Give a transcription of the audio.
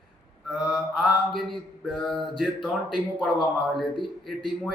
આ અંગેની જે ત્રણ ટીમો પાડવામાં આવેલી હતી, એ ટીમોએ.